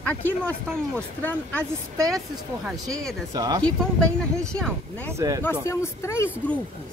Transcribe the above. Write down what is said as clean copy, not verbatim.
Aqui nós estamos mostrando as espécies forrageiras que vão bem na região, né? Certo. Nós temos três grupos.